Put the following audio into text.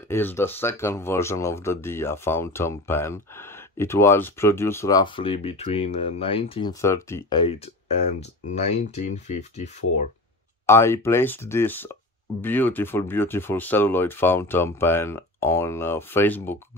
Is the second version of the Dia fountain pen. It was produced roughly between 1938 and 1954. I placed this beautiful, beautiful celluloid fountain pen on a Facebook.